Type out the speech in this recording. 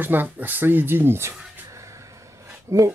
Можно соединить. Ну,